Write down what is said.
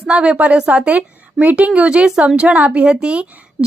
વેપારીઓ સાથે મીટિંગ યોજી સમજણ આપી હતી.